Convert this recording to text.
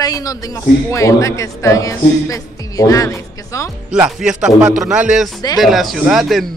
Ahí nos dimos cuenta que están en sus festividades, que son las fiestas patronales de la ciudad de